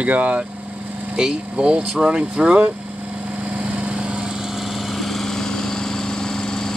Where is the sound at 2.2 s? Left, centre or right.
Right.